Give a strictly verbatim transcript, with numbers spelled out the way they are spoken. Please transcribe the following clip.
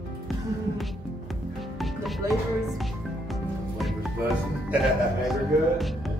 Mm. The flavors. Flavor's busting. Flavor good?